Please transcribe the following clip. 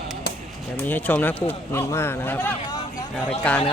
เดี๋ยวมีให้ชมนะคู่เมียนมานะครับ รายการนะ